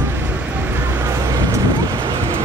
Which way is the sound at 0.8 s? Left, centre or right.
Right.